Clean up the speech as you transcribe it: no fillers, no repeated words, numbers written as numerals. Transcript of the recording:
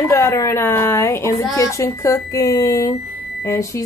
Daughter and I in the kitchen cooking, and she's